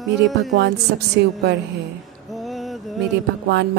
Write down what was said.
मेरे भगवान सबसे ऊपर है। मेरे भगवान।